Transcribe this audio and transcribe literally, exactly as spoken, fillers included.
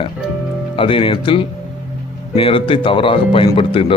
அதே நேரத்தில் நேரத்தை தவறாக பயன்படுத்துகின்ற.